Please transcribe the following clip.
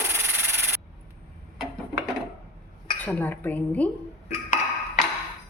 చల్లారిపోయింది.